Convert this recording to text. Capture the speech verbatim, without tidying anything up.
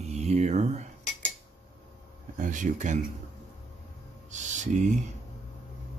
Here, as you can see.